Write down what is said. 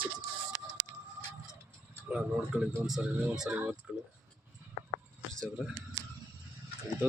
ನೋಡ್ಕೊಳ್ಳಿ, ಇದೊಂದು ಸರಿ, ಒಂದ್ಸರಿ ಓದ್ಕೊಳ್ಳಿ. ಇಷ್ಟಾದರೆ. ಇದು.